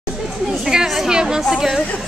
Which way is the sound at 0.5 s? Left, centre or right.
Centre.